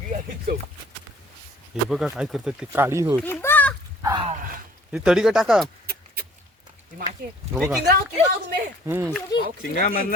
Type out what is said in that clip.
हे बघा काय करतात ते, काळी होत. हे तडी का टाका. हे बघा. चिंगा.